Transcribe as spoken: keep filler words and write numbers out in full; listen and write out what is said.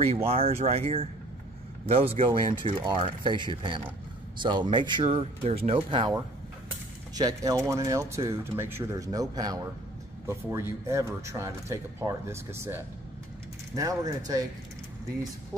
Three wires right here, those go into our fascia panel. So make sure there's no power. Check L one and L two to make sure there's no power before you ever try to take apart this cassette. Now we're gonna take these